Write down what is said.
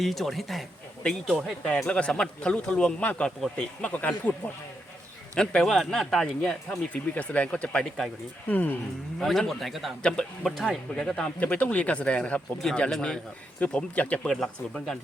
ตีโจทย์ให้แตก ตีโจทย์ให้แตกแล้วก็สามารถทะลุทะลวงมากกว่าปกติ มากกว่าการพูดบท นั้นแปลว่าหน้าตาอย่างเงี้ยถ้ามีฝีมือการแสดงก็จะไปได้ไกลกว่านี้ ไม่ว่าจะบทไหนก็ตาม จำเป็นบทใช่บทไหนก็ตามจำเป็นต้องเรียนการแสดงนะครับ ผมยืนยันเรื่องนี้ คือผมอยากจะเปิดหลักสูตรเหมือนกัน